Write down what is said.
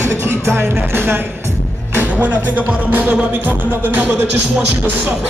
To keep dying at night. And when I think about a mother, I become another number that just wants you to suffer.